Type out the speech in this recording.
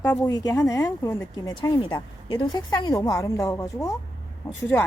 보이게 하는 그런 느낌의 창입니다. 얘도 색상이 너무 아름다워가지고 주저.